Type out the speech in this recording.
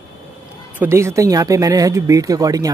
तो देख सकते हैं यहाँ पे मैंने है जो बीट के अकॉर्डिंग यहाँ।